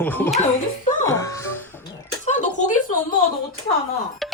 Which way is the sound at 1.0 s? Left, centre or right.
Centre.